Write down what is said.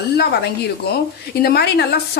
நல்லா வதங்கி இருக்கும். இந்த மாதிரி நல்லா.